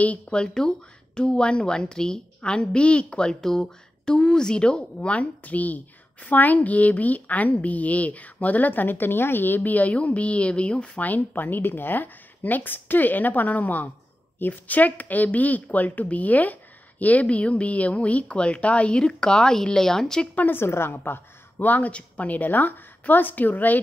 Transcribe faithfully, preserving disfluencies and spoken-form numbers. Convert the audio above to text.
Equal to two one one three and B equal to two zero one three. Find A B and B A. முதல்ல தனித்தனியாக ஏபிஐயும் பிஏவையும் find பண்ணிடுங்க. Next என்ன பண்ணணுமா? If check A B equal to B A, ஏபியும் பிஏவும் ஈக்குவல்ட்டா இருக்கா இல்லையான்னு check பண்ண சொல்கிறாங்கப்பா. வாங்க check பண்ணிடலாம். First you write.